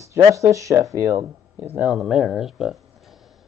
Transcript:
Justus Sheffield. He's now in the Mariners, but.